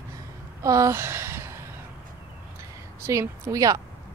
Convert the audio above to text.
See, we got